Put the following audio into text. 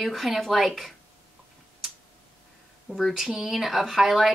New kind of like routine of highlight.